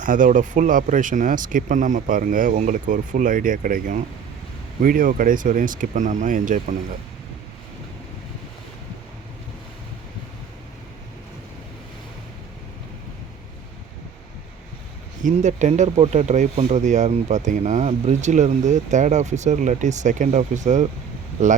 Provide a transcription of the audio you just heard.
அதோட full ஆப்ரேஷனை skip பண்ணாமல் பாருங்கள், உங்களுக்கு ஒரு ஃபுல் ஐடியா கிடைக்கும். வீடியோவை கடைசி வரையும் ஸ்கிப் பண்ணாமல் என்ஜாய் பண்ணுங்கள். இந்த டெண்டர் போட்டை ட்ரைவ் பண்ணுறது யாருன்னு பார்த்தீங்கன்னா, பிரிட்ஜிலேருந்து தேர்ட் ஆஃபீஸர் இல்லாட்டி செகண்ட் ஆஃபீஸர்.